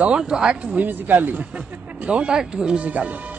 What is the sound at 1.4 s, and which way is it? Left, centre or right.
Speech, right.